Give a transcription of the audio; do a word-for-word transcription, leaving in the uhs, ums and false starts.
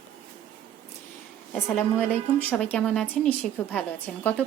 আসসালামু আলাইকুম, সবাই কেমন আছেন? নিশ্চয়ই খুব ভালো আছেন। গত